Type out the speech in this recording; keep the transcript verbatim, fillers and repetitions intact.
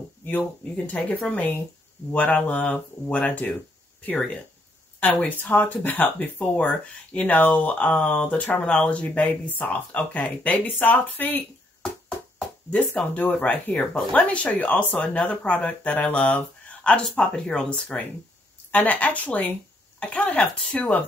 You'll, you can take it from me, what I love, what I do, period. And we've talked about before, you know, uh, the terminology baby soft. Okay, baby soft feet. This gonna do it right here. But let me show you also another product that I love. I'll just pop it here on the screen. And I actually, I kind of have two of